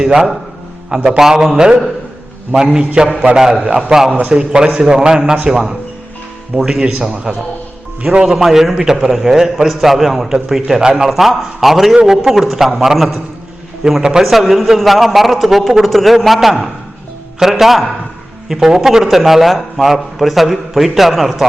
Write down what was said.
செய்தால் அந்த பாவங்கள் மன்னிக்கப்படாது. அப்போ அவங்க கொலை செய்தவங்களாம் என்ன செய்வாங்க? முடிஞ்சிருச்சு அவங்க கதை. விரோதமாக எழும்பிட்ட பிறகு பரிசுத்தாவி அவங்கள்ட்ட போயிட்டார். அதனால தான் அவரையே ஒப்பு கொடுத்துட்டாங்க மரணத்துக்கு. இவங்கள்ட்ட பரிசுத்தாவி இருந்திருந்தாங்கன்னா மரணத்துக்கு ஒப்பு கொடுத்துருக்கவே மாட்டாங்க. கரெக்டா? இப்போ ஒப்பு கொடுத்தனால பரிசுத்தாவி போயிட்டாருன்னு அர்த்தம்.